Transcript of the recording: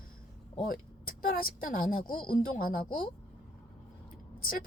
특별한 식단 안 하고 운동 안 하고 7,